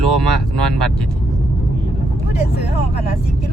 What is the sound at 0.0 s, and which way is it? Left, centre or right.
Speech, right.